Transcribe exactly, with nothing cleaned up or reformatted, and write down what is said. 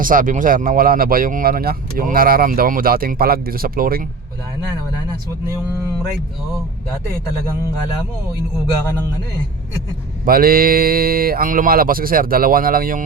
Sabi mo sir, na wala na ba yung ano niya, yung Oo. nararamdaman mo dating palag dito sa flooring? Wala na, wala na. Smooth na yung ride. Oo. Dati talagang kala mo, inuuga ka ng ano eh. Bali, ang lumalabas ko sir, dalawa na lang yung